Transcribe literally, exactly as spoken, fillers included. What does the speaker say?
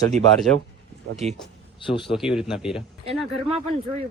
જલ્દી બહાર જાઓ. બાકી શૂઝ તો કેવી રીતના પહેર્યા? એના ઘરમાં પણ જોયું.